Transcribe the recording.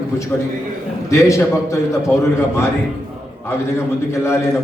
పుచ్చుకొని దేశభక్తయుత పౌరులుగా మారి ఆ విధంగా ముందుకెళ్ళాలి అని.